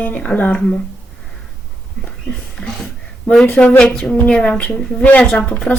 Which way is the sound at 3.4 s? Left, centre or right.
Left.